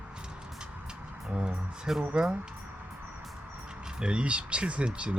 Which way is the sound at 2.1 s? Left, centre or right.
Right.